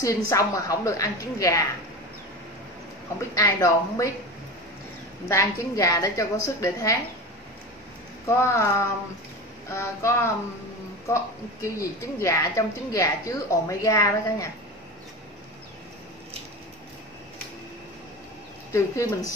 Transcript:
Xin xong mà không được ăn trứng gà, không biết ai đồ không biết. Người ta ăn trứng gà để cho có sức đề kháng, có kiểu gì trứng gà, trong trứng gà chứ omega đó cả nhà. Trừ khi mình.